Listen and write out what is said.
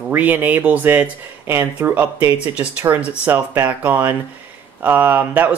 Re-enables it, and through updates it just turns itself back on. That was